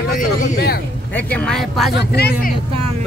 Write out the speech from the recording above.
Es que más espacio cubre donde está.